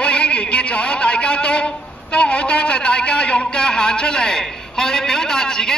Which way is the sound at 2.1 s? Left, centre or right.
Left.